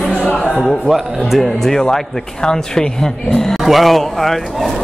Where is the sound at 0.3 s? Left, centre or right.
Centre.